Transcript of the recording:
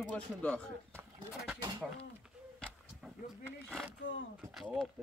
برشون داخل. بیا ولش کن. بابا.